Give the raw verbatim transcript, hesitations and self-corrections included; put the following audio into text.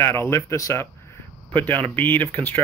I'll lift this up, put down a bead of construction.